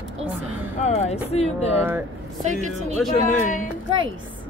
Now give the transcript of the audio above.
Awesome. All right, see you then. Right. So good to meet you. What's your name? Grace.